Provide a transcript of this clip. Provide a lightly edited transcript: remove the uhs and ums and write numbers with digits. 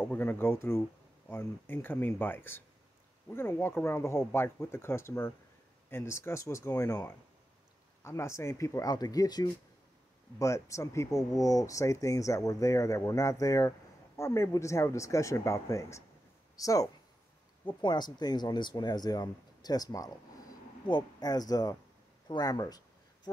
We're going to go through on incoming bikes. We're going to walk around the whole bike with the customer and discuss what's going on. I'm not saying people are out to get you, but some people will say things that were there that were not there, or maybe we'll just have a discussion about things. So we'll point out some things on this one as the test model. Well, as the parameters.